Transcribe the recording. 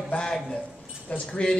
Magnet that's creating.